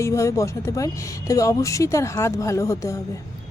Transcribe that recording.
এইভাবে বসাতে পারেন, তবে অবশ্যই তার হাত ভালো হতে হবে।